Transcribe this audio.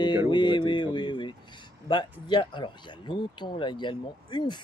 Oui. Bah, alors, il y a longtemps là également, une